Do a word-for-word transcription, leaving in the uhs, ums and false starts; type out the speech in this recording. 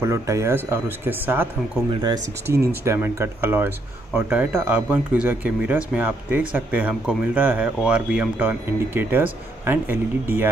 Apollo tyres और उसके साथ हमको मिल रहा है sixteen inch diamond cut alloys. और Toyota urban cruiser के मिरर्स में आप देख सकते हैं हमको मिल रहा है O R V M turn indicators and L E D D.